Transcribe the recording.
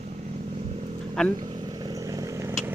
อัน